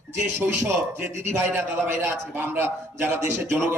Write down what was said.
যে শৈশব, যে দিদি ভাইরা দাদা ভাইরা আছে বা আমরা যারা দেশের জনগণ।